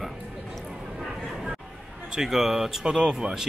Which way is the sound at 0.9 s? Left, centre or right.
Centre.